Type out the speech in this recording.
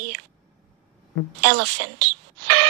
Elephant.